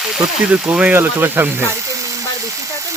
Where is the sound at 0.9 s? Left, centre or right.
Right.